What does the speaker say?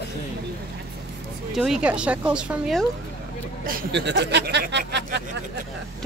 Do we get shekels from you?